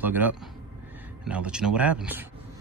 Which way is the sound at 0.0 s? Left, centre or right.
Centre.